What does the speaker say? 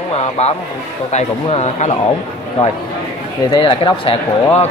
Bám con tay cũng khá là ổn. Rồi thì đây là cái đốc sạc của.